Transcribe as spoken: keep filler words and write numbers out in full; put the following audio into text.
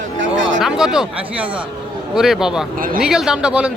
দাম কত? আশি হাজার। ওরে বাবা, নিগেল দামটা বলেন।